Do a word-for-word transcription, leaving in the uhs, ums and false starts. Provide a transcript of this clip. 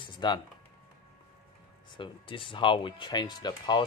Is done. So this is how we change the power.